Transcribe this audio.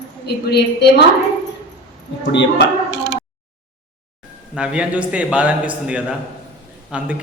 ఇప్పుడు చెప్తేమో? ఇప్పుడు చెప్ప. నవ్యాన్ని చూస్తే బాధ అనిపిస్తుంది కదా, అందుకే.